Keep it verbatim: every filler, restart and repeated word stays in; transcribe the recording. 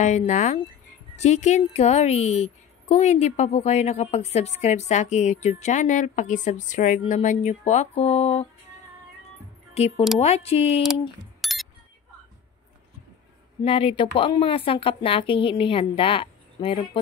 Tayo ng chicken curry. Kung hindi pa po kayo nakapag-subscribe sa aking YouTube channel, paki-subscribe naman niyo po ako. Keep on watching! Narito po ang mga sangkap na aking hinihanda. Mayroon po